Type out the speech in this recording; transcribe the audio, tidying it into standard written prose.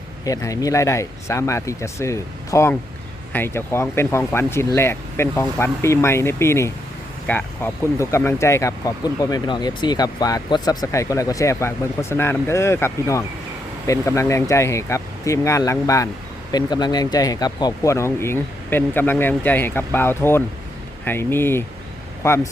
เฮ็ดให้มีรายได้สามารถที่จะซื้อทองให้เจ้าของเป็นของขวัญชิ้นแรก เป็นของขวัญปีใหม่ในปีนี้ กะขอบคุณทุกกำลังใจครับ ขอบคุณพ่อแม่พี่น้อง FC ครับ ฝากกด Subscribe กดไลค์กดแชร์ฝากเบิ่งโฆษณานำเด้อครับพี่น้อง เป็นกำลังแรงใจให้กับทีมงานหลังบ้าน เป็นกำลังแรงใจให้กับครอบครัวน้องอิง เป็นกำลังแรงใจให้กับบ่าวโทน ให้มี ความ